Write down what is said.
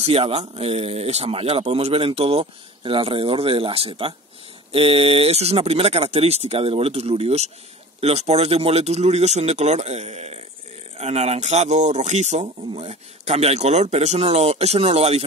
Esa malla, la podemos ver en todo el alrededor de la seta. Eso es una primera característica del Boletus luridus. Los poros de un Boletus luridus son de color anaranjado, rojizo, cambia el color, pero eso no lo va a diferenciar.